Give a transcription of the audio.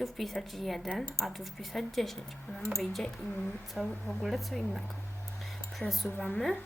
Tu wpisać 1, a tu wpisać 10, bo nam wyjdzie w ogóle co innego. Przesuwamy.